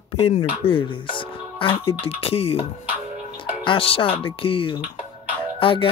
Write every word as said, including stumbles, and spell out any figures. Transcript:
In the realest. I hit the kill. I shot the kill. I got.